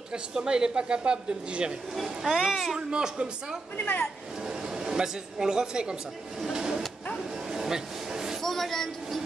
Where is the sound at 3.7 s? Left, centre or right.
Left.